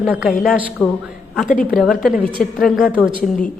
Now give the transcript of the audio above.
కైలాష్కు అతడి ప్రవర్తన విచిత్రంగా తోచింది.